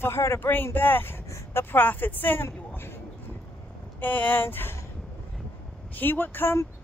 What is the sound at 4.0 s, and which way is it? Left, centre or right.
Speech, left.